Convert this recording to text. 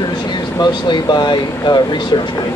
Is used mostly by researchers.